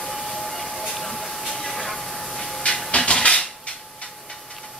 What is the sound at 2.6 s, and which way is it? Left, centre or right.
Printer, left.